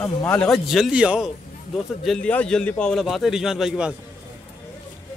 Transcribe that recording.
माल है भाई, जल्दी आओ दोस्तों, जल्दी आओ जल्दी पाओ वाला बात है रिजवान भाई के पास।